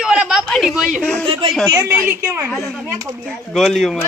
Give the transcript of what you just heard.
ઓલા બાપાની ગોળી. તે મેલી કેવાની? ગોલીઓમાં.